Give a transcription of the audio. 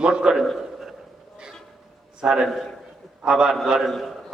মোট করেন, ছাড়েন, আবার ধরেন।